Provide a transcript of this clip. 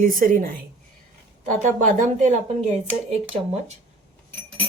Glycerine आहे. तर आता बदाम तेल आपण घ्यायचं 1 चम्मच.